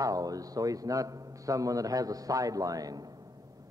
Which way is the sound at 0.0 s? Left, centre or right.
Right.